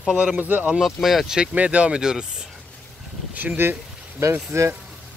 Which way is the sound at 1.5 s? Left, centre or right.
Centre.